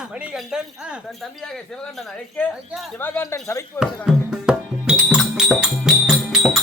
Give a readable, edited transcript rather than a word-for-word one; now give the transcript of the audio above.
மணிகண்டன் தன் தம்பியாக சிவகண்டன் அழைக்க சிவகண்டன் சபைக்கு வருகிறான்.